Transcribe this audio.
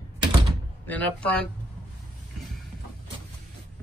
Then up front,